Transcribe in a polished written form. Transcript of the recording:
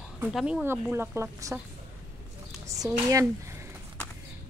Ang daming mga bulaklak sa. So, yan.